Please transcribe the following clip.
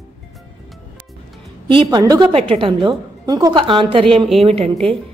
ఈ పండుగ పెట్టడంలో ఇంకొక ఆంతర్యం ఏమిటంటే,